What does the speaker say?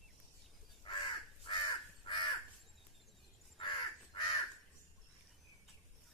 (no speech)